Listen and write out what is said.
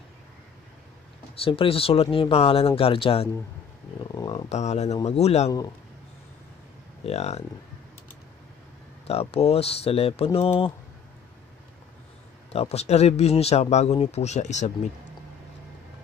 Siyempre, isusulat niyo yung pangalan ng guardian, yung pangalan ng magulang. Yan. Tapos, telepono. Tapos, i-review niyo siya bago niyo po siya i-submit.